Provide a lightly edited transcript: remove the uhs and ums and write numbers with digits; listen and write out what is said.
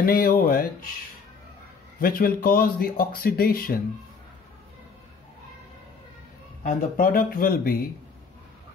NaOH, which will cause the oxidation, and the product will be